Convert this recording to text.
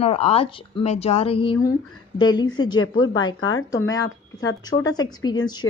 और आज मैं जा रही हूँ दिल्ली से जयपुर बाय कार। तो मैं आपके साथ छोटा सा एक्सपीरियंस शेयर।